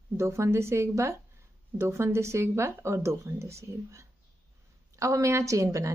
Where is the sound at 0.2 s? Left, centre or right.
Right.